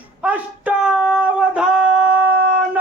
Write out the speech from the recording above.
अष्टावधान.